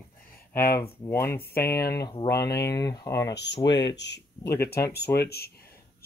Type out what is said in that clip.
Have one fan running on a switch, like a temp switch.